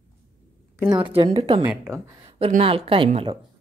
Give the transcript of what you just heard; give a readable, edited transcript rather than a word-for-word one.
പിന്നെ ഒരു 2 ടൊമാറ്റോ, ഒരു 4 കായ്മലോ.